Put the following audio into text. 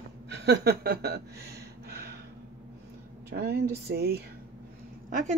Trying to see. I can